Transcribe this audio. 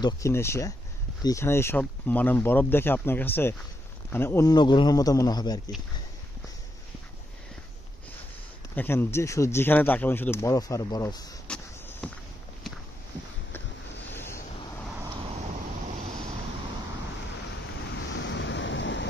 দক্ষিণ এশিয়া। তো এখানে সব মানে বরফ দেখে আপনার কাছে মানে অন্য গ্রহের মতো মনে হবে আর কি। দেখেন যে শুধু যেখানে তাকাবেন শুধু বরফ আর বরফ।